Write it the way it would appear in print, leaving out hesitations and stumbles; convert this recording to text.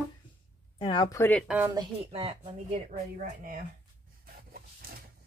And I'll put it on the heat mat. Let me get it ready right now.